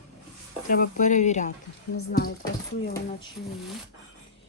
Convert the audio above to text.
Треба перевіряти. Не знаю, працює вона чи ні.